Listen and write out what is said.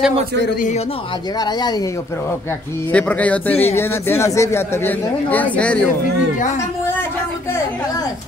Pero dije yo, no, al llegar allá dije yo, pero que aquí. Sí, porque yo te vi bien, bien así, fíjate, bien, bien serio. ¿Están mudadas ya ustedes? ¿Mudadas?